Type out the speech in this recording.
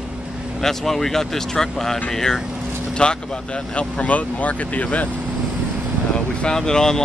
And that's why we got this truck behind me here to talk about that and help promote and market the event. We found it online.